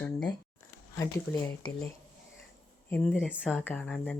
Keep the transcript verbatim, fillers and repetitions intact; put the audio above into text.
ഉണ്ട്. അടിപൊളിയായിട്ടില്ലേ? എന്ത് രസമാണ് കാണാൻ തന്നെ.